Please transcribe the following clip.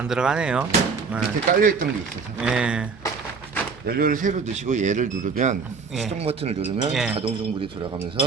안 들어가네요. 밑에 깔려있던 게 있어서. 예. 연료를 새로 넣으시고 얘를 누르면, 수동 버튼을 누르면 자동 종불이 돌아가면서.